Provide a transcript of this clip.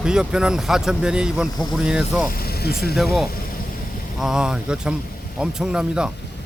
그 옆에는 하천변이 이번 폭우로 인해서 유실되고, 아, 이거 참 엄청납니다.